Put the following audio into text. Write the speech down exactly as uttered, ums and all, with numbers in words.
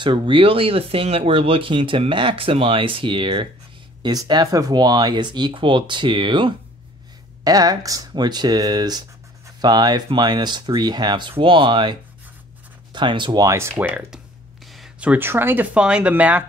So really the thing that we're looking to maximize here is f of y is equal to x, which is five minus three halves y, times y squared. So we're trying to find the max.